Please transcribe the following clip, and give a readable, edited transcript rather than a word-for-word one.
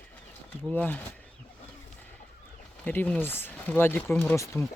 Була рівно з Владіковим ростом.